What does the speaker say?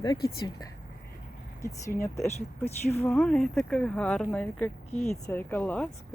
Да, кіцюнька? Кіцюня теж відпочиває, така гарна, яка кіця, яка ласка.